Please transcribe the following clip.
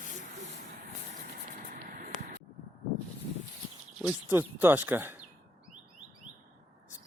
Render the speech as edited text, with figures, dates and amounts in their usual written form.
Ось тут пташка.